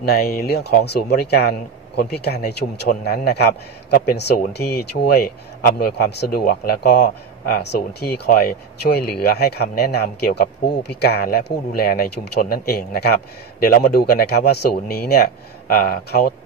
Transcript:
ในเรื่องของศูนย์บริการคนพิการในชุมชนนั้นนะครับ ก็เป็นศูนย์ที่ช่วยอำนวยความสะดวก แล้วก็ศูนย์ที่คอยช่วยเหลือให้คำแนะนำเกี่ยวกับผู้พิการและผู้ดูแลในชุมชนนั่นเองนะครับ เดี๋ยวเรามาดูกันนะครับว่าศูนย์นี้เนี่ย เขา